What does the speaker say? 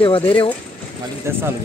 सेवा दे रहे हो? मालिक 10 साल।